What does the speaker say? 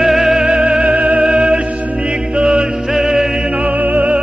יש מקדשנו.